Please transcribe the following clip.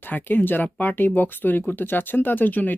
থাকে। যারা party box তৈরি করতে চাচ্ছেন তাদের জন্য।